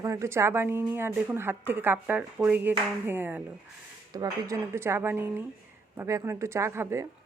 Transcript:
এখন একটু চা বানিয়ে নিই। আর দেখুন হাত থেকে কাপটা পড়ে গিয়ে কেমন ভেঙে গেল। তো বাপির জন্য একটু চা বানিয়ে নিই, বাপি এখন একটু চা খাবে।